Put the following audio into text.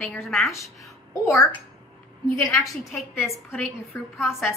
Fingers of mash, or you can actually take this, put it in your food processor.